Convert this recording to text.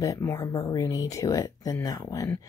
Bit more maroony to it than that one.